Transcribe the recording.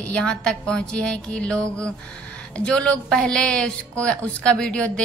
यहाँ तक पहुँची है कि लोग, जो लोग पहले उसका वीडियो।